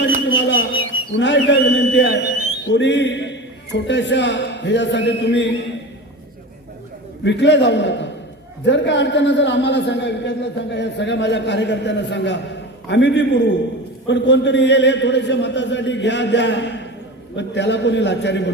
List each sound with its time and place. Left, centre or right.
0.3 s a sound: left
1.1 s a man's voice: left
7.3 s a man's voice: left